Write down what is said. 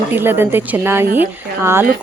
ಇಲ್ಲದಂತೆ ಚೆನ್ನಾಗಿ ಹಾಲು.